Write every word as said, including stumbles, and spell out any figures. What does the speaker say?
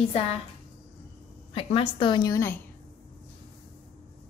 Visa hoặc Master như thế này.